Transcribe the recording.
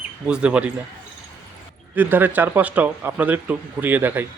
বুঝতে পারি না। নদীর ধারে চারপাশটাও আপনাদের একটু ঘুরিয়ে দেখাই।